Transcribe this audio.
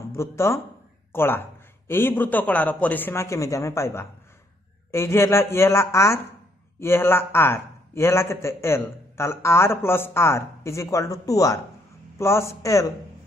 ବୃତ୍ତ କଳା। ଏଇ ବୃତ୍ତ କଳାର ପରିସୀମା କେମିତି ଆମେ ପାଇବା? ଏଇଠି ହେଲା, ଇଏ ହେଲା ଆର୍, ଇଏ ହେଲା ଆର୍, ଇଏ ହେଲା କେତେ? ଏଲ୍। ତାହେଲେ R plus R is equal to 2R plus L।